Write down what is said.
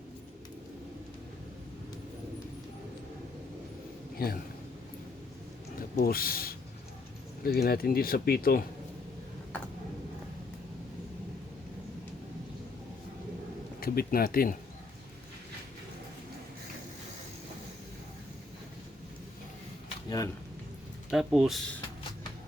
Yan. Tapos, lagyan natin dito sa pito. Kabit natin. Yan. Tapos,